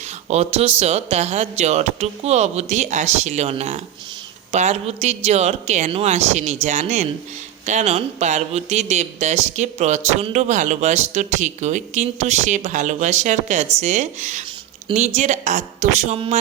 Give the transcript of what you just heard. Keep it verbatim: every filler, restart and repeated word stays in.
অথচ তাহার জ্বরটুকু অবধি আসিল না। পার্বতীর জ্বর কেন আসেনি জানেন? কারণ পার্বতী দেবদাসকে প্রচণ্ড ভালোবাসত ঠিকই, কিন্তু সে ভালোবাসার কাছে নিজের আত্মসম্মান।